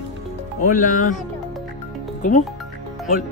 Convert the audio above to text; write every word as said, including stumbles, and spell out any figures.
Hola. ¿Cómo? Hola.